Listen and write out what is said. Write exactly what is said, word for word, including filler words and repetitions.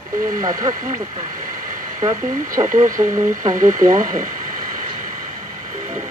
A N Madhok ने लिखा है। रबिन चटर्जी ने संगीत दिया है।